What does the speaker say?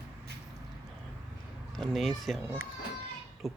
ตอนนี้เสียง ถูก